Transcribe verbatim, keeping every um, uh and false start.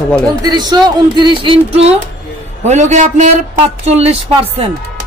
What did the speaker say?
উনত্রিশশো উনত্রিশ ইন্টু হইল কি আপনার পাঁচচল্লিশ পার্সেন্ট।